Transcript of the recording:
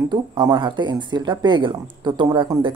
কিন্তু আমার হাতে এনসিএলটা পেয়ে গেলাম। তো তোমরা এখন।